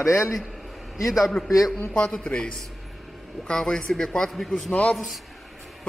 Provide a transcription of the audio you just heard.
Marelli IWP 143. O carro vai receber 4 bicos novos.